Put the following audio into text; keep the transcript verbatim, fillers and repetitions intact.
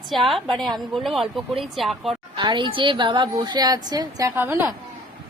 চা, মানে আমি বললাম অল্প করেই চা কর। আর এই যে বাবা বসে আছে, চা খাবে না?